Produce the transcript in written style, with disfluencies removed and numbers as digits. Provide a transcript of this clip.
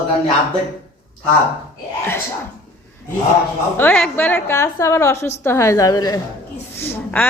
ওই একবারে কাজ আবার অসুস্থ হয়ে যাবে না।